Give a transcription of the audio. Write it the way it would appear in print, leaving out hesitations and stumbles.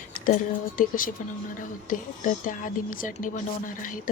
तर ते कसे बनवणार आहोत ते, तर त्याआधी मी चटणी बनवणार आहे.